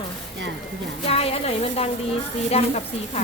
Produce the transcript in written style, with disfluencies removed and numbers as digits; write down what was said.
จ้าทุกอย่าง ยายอันไหนมันดังดีสีดำกับสีขาว